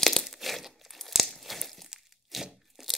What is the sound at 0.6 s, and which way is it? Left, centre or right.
Tearing, centre.